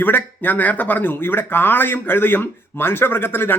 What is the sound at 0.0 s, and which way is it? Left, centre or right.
Speech, left.